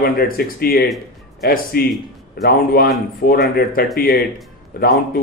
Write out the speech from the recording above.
568, SC round 1 438, round 2.